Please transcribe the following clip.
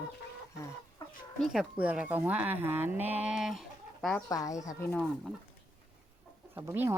ค่ะ มีข้าวเปลือกแล้วก็หัวอาหารแหน่ ปลาปลายค่ะพี่น้องมัน ค่ะบ่มีหัว